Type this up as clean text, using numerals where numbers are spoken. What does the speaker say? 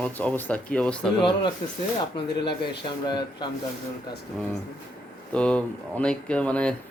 অবস্থা কি অবস্থা? খুবই ভালো লাগতেছে আপনাদের এলাকায় এসে আমরা ত্রাণ দেওয়ার জন্য কাজ করতেছি। তো অনেক মানে।